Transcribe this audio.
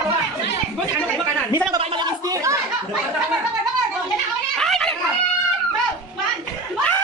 Minsan ang babae malaking stick. Ay, mali!